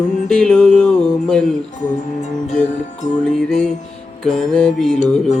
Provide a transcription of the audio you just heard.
ചുണ്ടിലൊരോമൽ കൊഞ്ചൽ കുളിരെ, കനവിലൊരു.